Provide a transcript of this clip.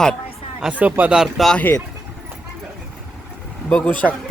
भात असं पदार्थ आहेत, बघू शकता.